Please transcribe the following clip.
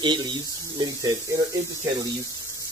8 leaves, maybe 10, 8 to 10 leaves.